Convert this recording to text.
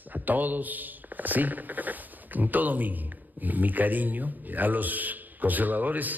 A todos, sí, con todo mi cariño, a los conservadores.